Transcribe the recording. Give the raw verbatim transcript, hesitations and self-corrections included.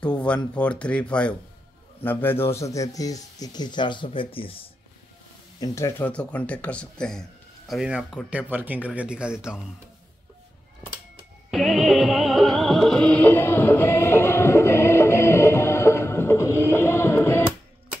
Two one four three five, नब्बे दो सौ तैंतीस इक्कीस चार सौ पैंतीस। इंटरेस्ट हो तो कांटेक्ट कर सकते हैं। अभी मैं आपको टेप वर्किंग करके दिखा देता हूँ।